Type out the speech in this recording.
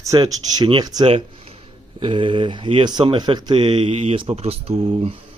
Chce, czy ci się nie chce. Są efekty i jest po prostu.